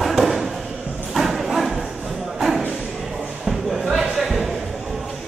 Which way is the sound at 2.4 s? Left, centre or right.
Centre.